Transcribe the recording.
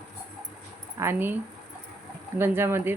आणि गंजामध्ये.